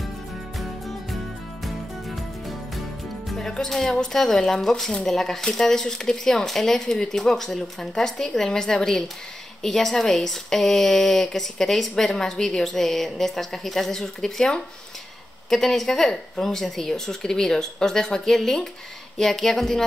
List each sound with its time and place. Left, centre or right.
0.6 s music: centre
3.3 s music: centre
3.5 s speech: centre
15.5 s speech: centre